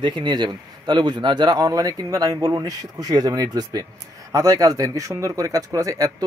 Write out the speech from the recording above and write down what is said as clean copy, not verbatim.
দেখে নিয়ে যাবেন, তাহলে বুঝবেন। আর যারা অনলাইনে কিনবেন আমি বলবো নিশ্চিত খুশি হয়ে যাবেন এই ড্রেস পেয়ে। হাতায় কাজ দেখেন কি সুন্দর করে কাজ করা আছে, এত।